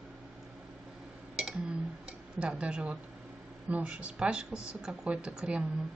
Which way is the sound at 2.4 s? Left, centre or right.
Centre.